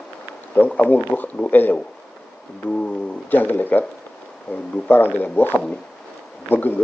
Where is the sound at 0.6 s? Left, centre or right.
Left.